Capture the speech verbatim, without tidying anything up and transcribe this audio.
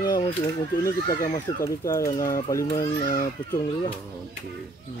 Untuk, untuk ini kita akan masuk tadika dengan Parlimen uh, Puchong dulu lah. Oh, okey. Hmm.